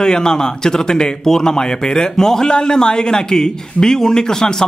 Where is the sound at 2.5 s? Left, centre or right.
Left.